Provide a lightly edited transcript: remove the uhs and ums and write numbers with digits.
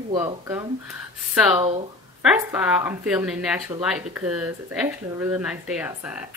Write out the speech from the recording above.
Welcome. So first of all, I'm filming in natural light because it's actually a really nice day outside.